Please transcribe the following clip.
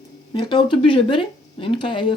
Я кажу, тобі же бери. Він каже, я.